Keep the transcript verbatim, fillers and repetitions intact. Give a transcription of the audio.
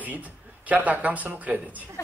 Chiar dacă am, să nu credeți.